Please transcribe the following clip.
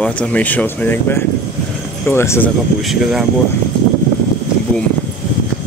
Mégse ott megyek be. Jó lesz ez a kapu is igazából. Bum.